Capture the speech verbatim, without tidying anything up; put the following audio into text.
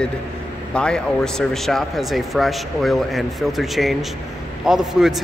By our service shop, has a fresh oil and filter change. All the fluids